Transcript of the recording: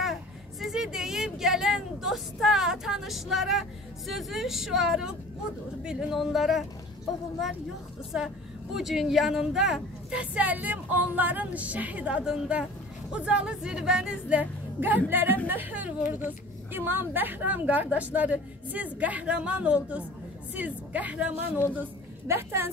Sizi deyib gələn dosta, tanışlara, sözün şüarı budur, bilin onlara. Oğullar yoxdursa bu gün yanında, təsəllim onların şəhid adında. Ucalı zirvənizlə qəlblərə möhür vurdunuz. İmam Bəhram qardaşları, siz qəhrəman oldunuz, siz qəhrəman oldunuz. Vətən.